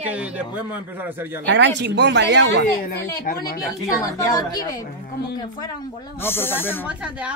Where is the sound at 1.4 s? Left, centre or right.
Right.